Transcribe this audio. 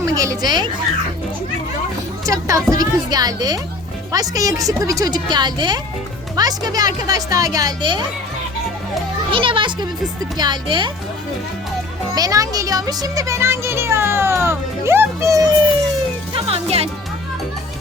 Mı gelecek? Çok tatlı bir kız geldi. Başka yakışıklı bir çocuk geldi. Başka bir arkadaş daha geldi. Yine başka bir fıstık geldi. Benan geliyormuş. Şimdi Benan geliyor. Yuppi! Tamam, gel.